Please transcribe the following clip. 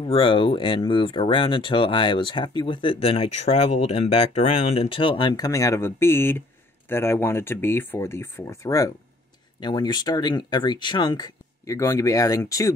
Row and moved around until I was happy with it. Then I traveled and backed around until I'm coming out of a bead that I wanted to be for the fourth row. Now when you're starting every chunk, you're going to be adding 2